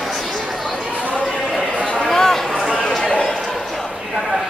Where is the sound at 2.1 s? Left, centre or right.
Centre.